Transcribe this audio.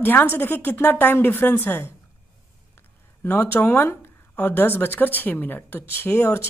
ध्यान से देखिए कितना टाइम डिफरेंस है, 9:54 और 10:06, तो 6 और 6।